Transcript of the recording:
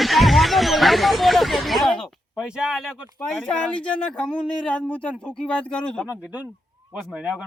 હોમે બોલે છે પાછો. પૈસા આલ્યા કોઈ. પૈસા આલી છે ને ખમું નહીં રાત, હું તને ચોખ્ખી વાત કરું છું. તમે કીધું ને 5 મહિના વગર.